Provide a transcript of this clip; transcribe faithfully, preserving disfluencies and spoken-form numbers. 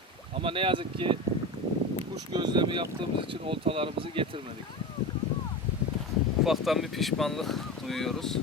Ama ne yazık ki kuş gözlemi yaptığımız için oltalarımızı getirmedik. Ufaktan bir pişmanlık duyuyoruz.